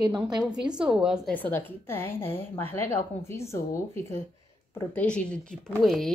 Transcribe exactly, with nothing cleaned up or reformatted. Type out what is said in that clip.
Não tem o visor. Essa daqui tem, né? Mais legal com o visor, fica protegido de poeira.